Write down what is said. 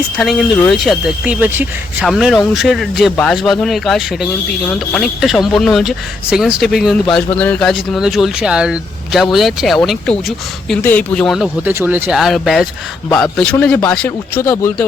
স্থানে কিন্তু রয়েছে। আর দেখতেই পাচ্ছি সামনের অংশের যে বাঁশ বাঁধনের কাজ সেটা কিন্তু ইতিমধ্যে অনেকটা সম্পন্ন হয়েছে। সেকেন্ড স্টেপে কিন্তু বাঁশ বাঁধনের কাজ ইতিমধ্যে চলছে। আর যা বোঝা যাচ্ছে অনেকটা উঁচু কিন্তু এই পুজো মণ্ডপ হতে চলেছে। আর বা পেছনে যে বাঁশের উচ্চতা বলতে।